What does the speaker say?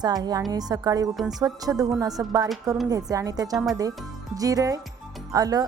आहे आणि सकाळी उठून स्वच्छ धुवून असं बारीक करून घ्यायचे आणि त्याच्यामध्ये जिरे, आलं.